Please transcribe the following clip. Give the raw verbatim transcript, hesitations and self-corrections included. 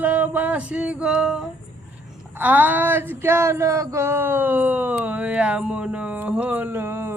ভালোবাসি গো, আজ কেন গো এমন হলো?